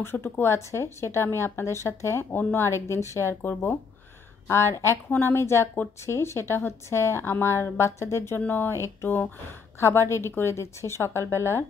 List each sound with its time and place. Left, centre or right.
0.0 s a woman's voice: left
4.5 s a woman's voice: left
8.4 s a woman's voice: left